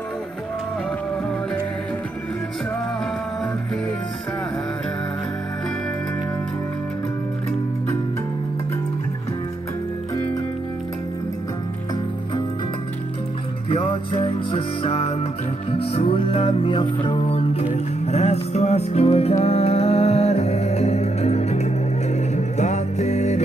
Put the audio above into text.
Vuole ciò che sarà. Pioggia incessante sulla mia fronte, resto a ascoltare. Battere.